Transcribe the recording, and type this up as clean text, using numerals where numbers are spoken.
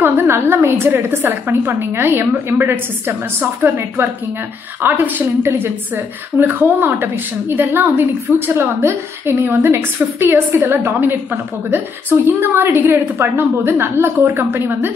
வந்து நல்ல மேஜர் எடுத்து செலக்ட் பண்ணி பண்ணீங்க. Embedded system, software networking, artificial intelligence, உங்களுக்கு ஹோம் ஆட்டோமேஷன், இதெல்லாம் வந்து இன்னைக்கு ஃபியூச்சர்ல வந்து இனி வந்து நெக்ஸ்ட் 50 இயர்ஸ்க்கு இதெல்லாம் டாமினேட் பண்ண போகுது. ஸோ இந்த மாதிரி டிகிரி எடுத்து பண்ணும்போது நல்ல கோர் கம்பெனி வந்து.